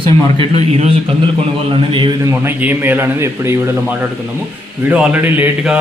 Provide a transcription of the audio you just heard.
మార్కెట్లో ఈరోజు కందుల కొనుగోలు అనేది ఏ విధంగా ఉన్నాయి, ఏం ఎలా అనేది ఎప్పుడు ఈ వీడియోలో మాట్లాడుకుందాము. వీడియో ఆల్రెడీ లేట్గా.